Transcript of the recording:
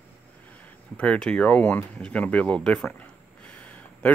Compared to your old one, is going to be a little different.